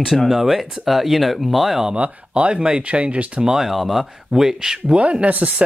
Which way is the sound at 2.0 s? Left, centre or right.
Right.